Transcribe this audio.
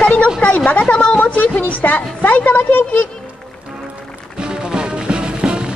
かりの深い勾玉をモチーフにした埼玉県旗。